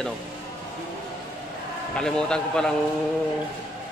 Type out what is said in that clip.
Ano? Kalimutan ko palang.